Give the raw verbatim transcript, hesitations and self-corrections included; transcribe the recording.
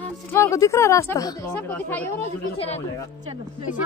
तुम्हारे को दिख रहा है रास्ता? सबको दिखाइए और पीछे रहना। चलो।